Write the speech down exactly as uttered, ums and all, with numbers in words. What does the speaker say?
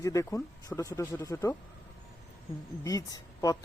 যে দেখুন, ছোট ছোট ছোট ছোট বীজপত্র।